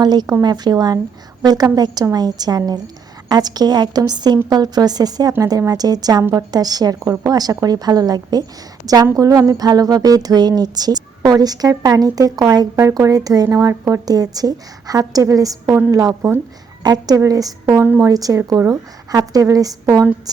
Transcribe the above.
আলাইকুম everyone, welcome back to my channel. আজকে একদম সিম্পল প্রসেসে আপনাদের মাঝে জাম ভর্তা শেয়ার করব, আশা করি ভালো লাগবে। জামগুলো আমি ভালোভাবে ধুয়ে নিচ্ছি। পরিষ্কার পানিতে কয়েকবার করে ধুয়ে নেওয়ার পর দিয়েছি half table spoon লবণ, 1 টেবিল স্পুন মরিচের গুঁড়ো, half table spoon.